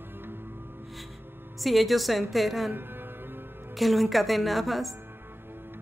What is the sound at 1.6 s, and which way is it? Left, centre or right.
Speech, centre.